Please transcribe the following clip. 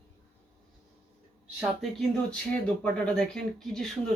সাথে কিন্তু হচ্ছে দোপাট্টাটা দেখেন কি যে সুন্দর।